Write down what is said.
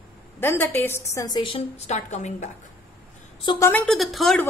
Then the taste sensation start coming back. So coming to the third